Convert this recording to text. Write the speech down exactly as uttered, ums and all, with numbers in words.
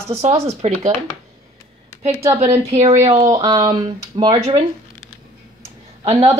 Sauce is pretty good. Picked up an Imperial um, margarine. Another